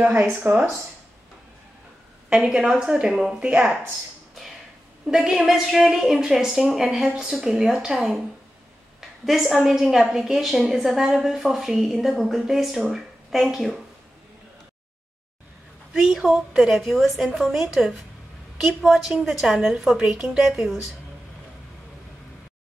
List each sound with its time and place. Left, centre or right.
0.5 s speech: right
2.3 s a woman's voice: centre
5.0 s a woman's voice: centre
15.9 s a woman's voice: centre